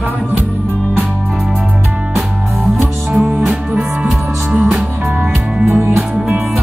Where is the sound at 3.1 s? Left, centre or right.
Centre.